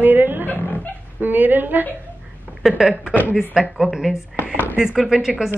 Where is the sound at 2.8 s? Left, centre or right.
Centre.